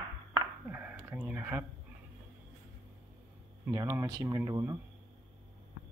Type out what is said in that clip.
ก็นี้นะครับ เดี๋ยวลองมาชิมกันดูเนาะ